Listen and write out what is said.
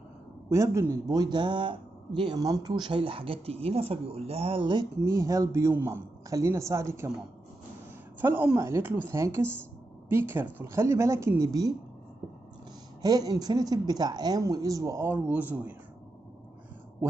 ويبدو ان ال boy ده لقى مامته شايله حاجات تقيلة، فبيقول لها let me help you mom، خليني أساعدك يا ماما. فالام قالت له thanks، be careful. خلي بالك ان be هي ال infinitive بتاع am و is و are و was و were.